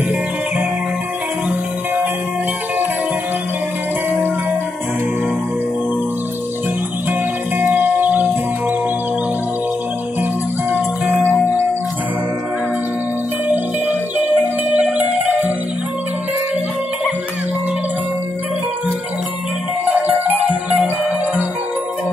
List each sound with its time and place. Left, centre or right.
7.1 s music: right
10.7 s music: right
13.5 s music: right
19.8 s music: right